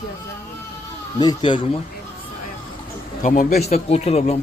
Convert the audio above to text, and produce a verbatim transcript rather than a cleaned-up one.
Ne ihtiyacın var? Tamam, beş dakika otur ablam.